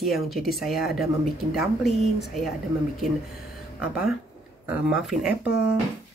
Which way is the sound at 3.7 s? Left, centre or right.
Centre.